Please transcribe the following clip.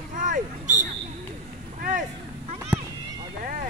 Hai. Es. Oke.